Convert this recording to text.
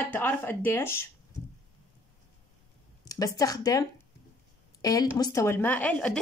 حتى أعرف قديش بستخدم المستوى المائل.